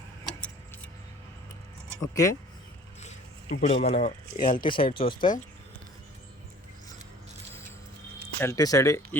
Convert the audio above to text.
Okay, ఇప్పుడు మనం LT side చూస్తే ఎల్టీ సైడ్.